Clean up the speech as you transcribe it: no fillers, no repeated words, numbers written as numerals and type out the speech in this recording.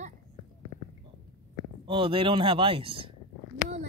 Oh, they don't have ice. No.